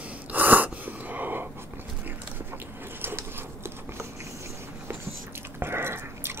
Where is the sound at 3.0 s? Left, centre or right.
Right.